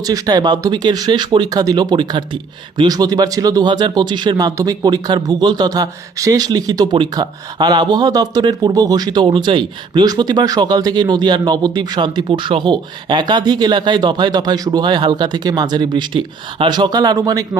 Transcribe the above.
প্রচেষ্টায় মাধ্যমিকের শেষ পরীক্ষা দিল পরীক্ষার্থী। বৃহস্পতিবার ছিল 2025-এর মাধ্যমিক পরীক্ষার ভূগোল তথা শেষ লিখিত পরীক্ষা। আর আবহাওয়া দপ্তরের পূর্ব ঘোষিত অনুযায়ী বৃহস্পতিবার সকাল থেকে নদিয়ার নবদ্বীপ, শান্তিপুর সহ একাধিক এলাকায় দফায় দফায় শুরু হয় হালকা থেকে মাঝারি বৃষ্টি। আর সকাল আনুমানিক